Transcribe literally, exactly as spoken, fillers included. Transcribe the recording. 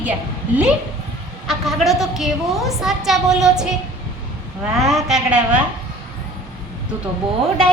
ગયા. લે, આ કાગડો તો કેવો સાચા બોલો છે. વાહ કાગડા વાહ, તું તો બહુ.